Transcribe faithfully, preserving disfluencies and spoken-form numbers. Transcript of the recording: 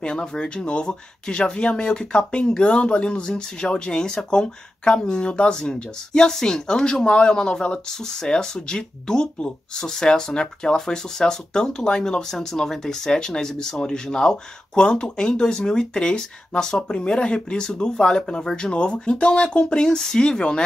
Pena Ver de Novo, que já vinha meio que capengando ali nos índices de audiência com Caminho das Índias. E assim, Anjo Mau é uma novela de sucesso, de duplo sucesso, né? Porque ela foi sucesso tanto lá em mil novecentos e noventa e sete, na exibição original, quanto em dois mil e três, na sua primeira reprise do Vale a Pena Ver de Novo. Então é compreensível, né?